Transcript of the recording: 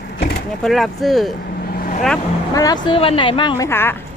เนี่ยเพิ่นรับซื้อ มารับซื้อวันไหนมั่งไหมคะ?